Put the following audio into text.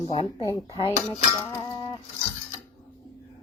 หวานแป้งไทยนะจ๊ะ